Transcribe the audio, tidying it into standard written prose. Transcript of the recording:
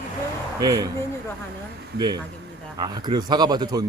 네. 메뉴로 하는 네. 가게입니다. 아, 그래서 사과밭에 더.